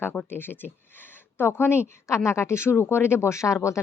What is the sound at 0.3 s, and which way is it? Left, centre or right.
A woman's voice, left.